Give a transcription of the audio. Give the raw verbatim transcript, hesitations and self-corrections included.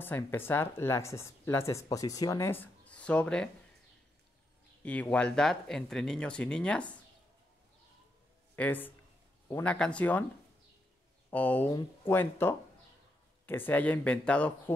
A empezar las, las exposiciones sobre igualdad entre niños y niñas. Es una canción o un cuento que se haya inventado.